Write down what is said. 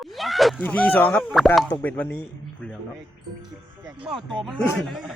EP 2ครับกับการตกเบ็ดวันนี้พูดแล้วเนาะ บ่ตัวมันลอยเลย